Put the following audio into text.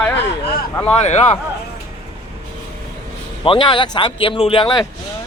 แล้วดิมารอเลยเนาะ บอกเงายักษ์สามเกมรู้เรื่องเลย